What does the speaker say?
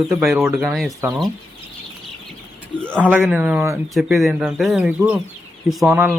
By రోడ్డుగానే ఇస్తాను. అలాగే నేను చెప్పేది ఏంటంటే మీకు ఈ సోనాలి.